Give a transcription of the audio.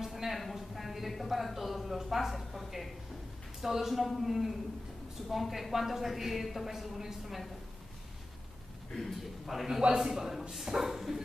Tener música en directo para todos los pases, porque todos no. Supongo que ¿cuántos de aquí tocáis algún instrumento? Igual sí podemos.